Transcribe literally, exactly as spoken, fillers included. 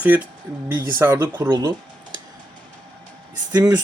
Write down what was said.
Bilgisayarda kurulu. Steam.